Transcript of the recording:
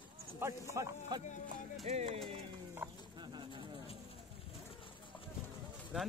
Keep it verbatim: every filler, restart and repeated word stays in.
फट फट फट।